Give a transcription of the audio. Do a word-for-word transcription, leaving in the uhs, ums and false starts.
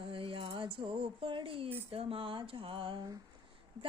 या झोपडीत माझ्या.